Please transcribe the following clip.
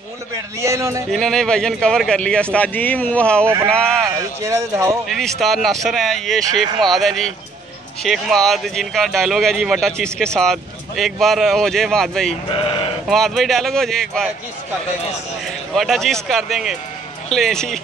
मुंह लपेट लिया इन्होंने। इन्होंने भाईजान कवर कर लिया। उस्ताद जी, मुंह वहाओ अपना। चेहरा तो दिखाओ। ये जी उस्ताद नासर हैं, ये शेख महाद हैं जी। शेख महाद जिनका डायलॉग है जी वटा चीज़ के साथ। एक बार हो जाए महाद भाई, महाद भाई डायलॉग हो जाए एक बार। चीज कर देंगे। वटा चीज़ कर देंगे। ले जी।